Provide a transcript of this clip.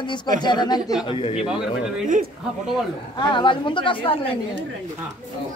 తీసుకొచ్చారని. వాళ్ళు ముందుకు వస్తారులేండి.